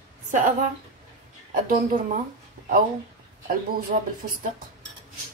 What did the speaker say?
سأضع الدندرمة أو البوظة بالفستق.